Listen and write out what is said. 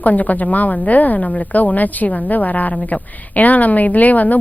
கொஞ்சம் கொஞ்சமாக வந்து நம்மளுக்கு உணர்ச்சி வந்து வர ஆரம்பிக்கும். ஏன்னா நம்ம இதுலேயே வந்து.